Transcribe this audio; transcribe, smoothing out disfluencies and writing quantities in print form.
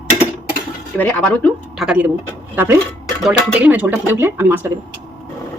এবারে আবারও একটু ঢাকা দিয়ে দেবো। তারপরে জলটা ফুটে গেলে, মানে ঝোলটা ফুটে উঠলে আমি মাছটা দেবো।